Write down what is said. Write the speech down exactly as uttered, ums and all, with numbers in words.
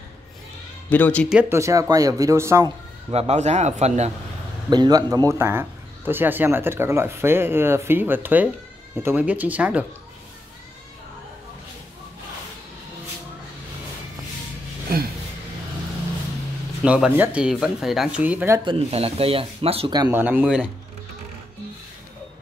Video chi tiết tôi sẽ quay ở video sau và báo giá ở phần bình luận và mô tả. Tôi sẽ xem lại tất cả các loại phế, phí và thuế thì tôi mới biết chính xác được. Nổi bật nhất thì vẫn phải đáng chú ý nhất vẫn phải là cây Matsuoka M năm mươi này.